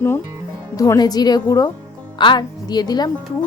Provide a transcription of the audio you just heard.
নুন, ধনে জিরে গুঁড়ো আর দিয়ে দিলাম 2